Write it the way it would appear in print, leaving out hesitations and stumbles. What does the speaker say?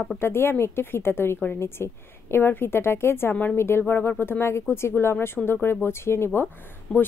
কাপড়টা দিয়ে আমি একটি ফিতা তৈরি করে নিচ্ছি। এবার ফিতাটাকে জামার মিডল বরাবর প্রথমে আগে কুচিগুলো আমরা সুন্দর করে বসিয়ে নিব।